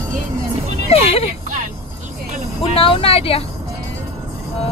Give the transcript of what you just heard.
Una uNadia.